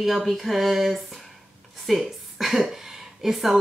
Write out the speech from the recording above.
Because sis, it's a